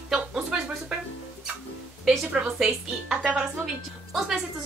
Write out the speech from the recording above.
Então, um super, super, super beijo pra vocês e até o próximo vídeo. Os preceitos.